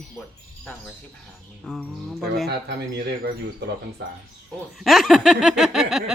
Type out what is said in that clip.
บวชตั้งไว้15มื้อ อ๋อบ่ แต่ว่า แม่น ถ้าไม่มีเรื่องก็อยู่ตลอดพรรษา โอ้